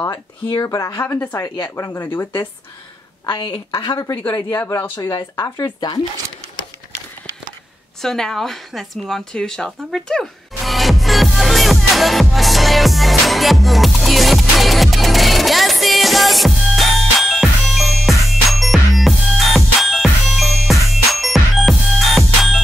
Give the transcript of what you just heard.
Here, but I haven't decided yet what I'm gonna do with this. I have a pretty good idea, but I'll show you guys after it's done. So now let's move on to shelf number 2. Lovely weather for a sleigh ride together with you. Just see those.